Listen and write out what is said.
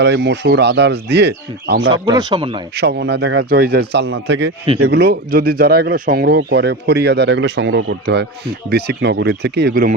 মসুর, আদার্স দিয়ে আমরা সবগুলোর সমন্বয়। সমন্বয় দেখা যাচ্ছে ওই যে চালনা থেকে এগুলো যদি যারা এগুলো সংগ্রহ করে, ফরিয়াদার এগুলো সংগ্রহ করতে হয় বিসিক নগরী থেকে এগুলো।